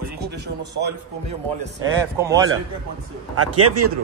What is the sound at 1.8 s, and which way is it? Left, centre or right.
Speech, centre.